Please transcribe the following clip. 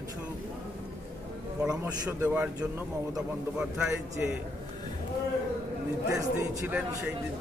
কিছু পরামর্শ দেওয়ার জন্য মমতা বন্দ্যোপাধ্যায় যে নির্দেশ দিয়েছিলেন, সেই।